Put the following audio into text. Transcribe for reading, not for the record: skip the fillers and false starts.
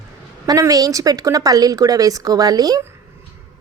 మనం వేయించి పెట్టుకున్న పల్లీలు కూడా వేసుకోవాలి.